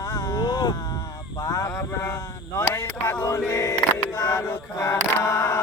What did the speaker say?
পাবনা নয় পাগলের কারখানা।